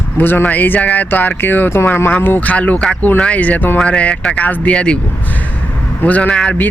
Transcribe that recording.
বুঝো না, এই জায়গায় তো আর কেউ তোমার মামু খালু কাকু নাই যে তোমার একটা কাজ দিয়া দিব, বুঝো না। আর।